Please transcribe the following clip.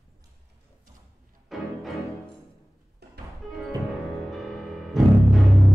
(no speech)